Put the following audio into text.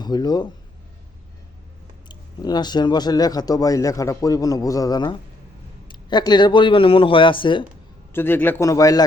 হইল রাশিয়ান ভাষায় লেখা তো ভাই, লেখাটা পরিপূর্ণ বোঝা যায় না। 1 লিটার পরিমাণে মনে হয় আছে। যদি এগুলা কোনো ভাই লাগে।